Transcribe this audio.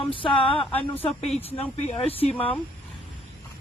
Sa ano, sa page ng PRC, ma'am.